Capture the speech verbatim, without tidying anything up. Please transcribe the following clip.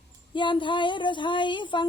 ยามไทยเราไทยฟัง